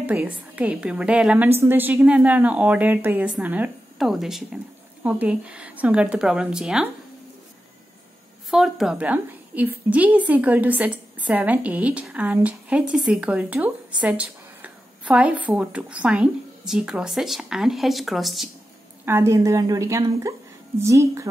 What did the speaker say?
Pairs. Okay, ഇപ്പൊ ഇവിടെ elements ഉദ്ദേശിക്കുന്നത് എന്താണ്? ഓർഡേർഡ് പെയേഴ്സ് എന്നാണ് കേട്ടോ ഉദ്ദേശിക്കുന്നത്. ഓക്കെ, സോ നമുക്ക് അടുത്ത പ്രോബ്ലം ചെയ്യാം. Fourth problem, if G is equal to set 7 8 and H is equal to set 5 4 2, find G cross H and H cross G. ആദ്യം എന്ത് കണ്ടുപിടിക്കാം നമുക്ക്? ജി.